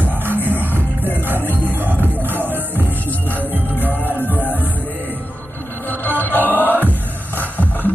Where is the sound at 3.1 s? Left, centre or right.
Left.